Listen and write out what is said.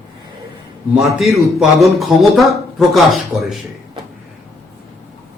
মাটির উৎপাদন ক্ষমতা প্রকাশ করে সে।